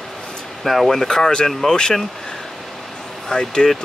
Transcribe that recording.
Now when the car is in motion, I did